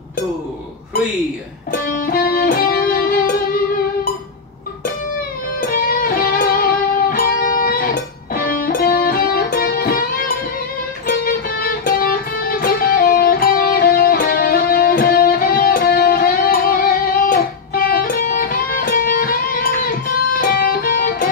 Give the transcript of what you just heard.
Two, three.